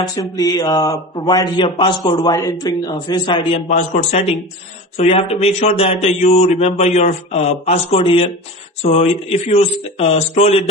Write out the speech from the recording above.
Simply provide here passcode while entering Face ID and passcode setting. So you have to make sure that you remember your passcode here. So if you scroll it